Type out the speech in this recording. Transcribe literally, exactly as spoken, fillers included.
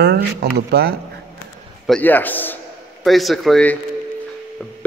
On the back. But yes, basically, a